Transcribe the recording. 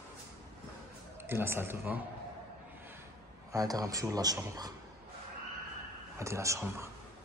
دي la salle de bain. عاد غنمشيو la chambre. هادي la chambre.